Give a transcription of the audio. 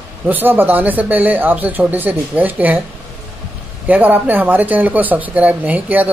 नुस्खा बताने से पहले आपसे छोटी सी रिक्वेस्ट है कि अगर आपने हमारे चैनल को सब्सक्राइब नहीं किया तो।